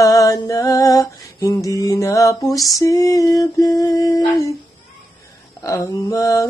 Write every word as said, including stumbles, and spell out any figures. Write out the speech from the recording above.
Na, hindi na posible ang mga